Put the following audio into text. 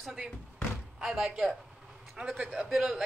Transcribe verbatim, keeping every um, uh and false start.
Something. I like it. I look like a bit of like.